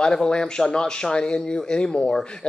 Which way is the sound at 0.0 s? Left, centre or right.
Centre.